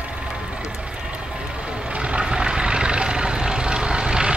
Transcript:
(no speech)